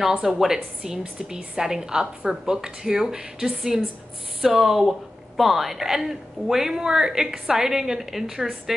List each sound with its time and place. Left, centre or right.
0.2 s a woman's voice: centre